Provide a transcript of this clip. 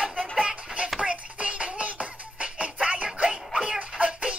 And that is pretty neat. Entire crate here of